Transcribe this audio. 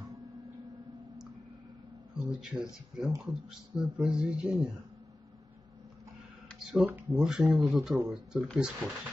Получается прям художественное произведение. Все, больше не буду трогать, только испортить.